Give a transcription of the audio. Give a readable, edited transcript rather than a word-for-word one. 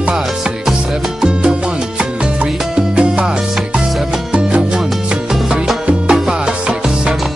5, 6, 7, and 1, 2, 3, and 5, 6, 7, and 1, 2, 3, 5, 6, 7.